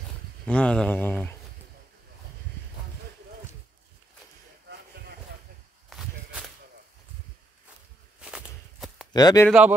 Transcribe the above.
Buna da. Ya biri daha.